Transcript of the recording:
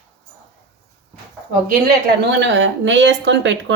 ఒక గిన్నెలో ఇట్లా నూనె నెయ్యి వేసుకొని పెట్టుకోండి.